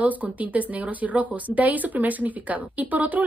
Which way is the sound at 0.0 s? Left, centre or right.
Right.